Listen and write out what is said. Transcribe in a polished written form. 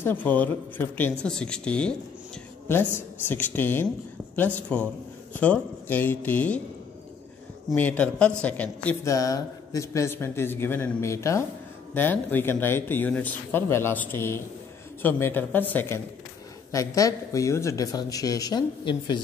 4 15 60 plus 16 plus 4, so 80 meter per second. If the displacement is given in meter, then we can write units for velocity. So meter per second. Like that we use differentiation in physics.